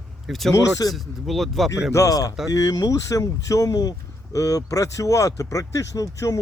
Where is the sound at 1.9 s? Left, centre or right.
Left.